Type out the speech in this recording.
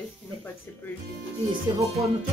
Que não pode ser perdido. Isso, eu vou pôr no